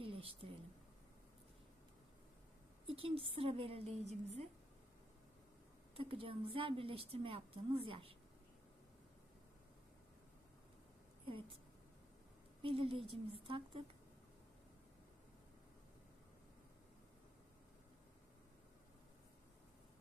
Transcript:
Birleştirelim. İkinci sıra belirleyicimizi takacağımız yer, birleştirme yaptığımız yer. Evet. Belirleyicimizi taktık.